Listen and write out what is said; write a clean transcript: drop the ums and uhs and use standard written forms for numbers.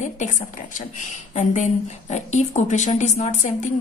Then take subtraction, and then if coefficient is not same thing,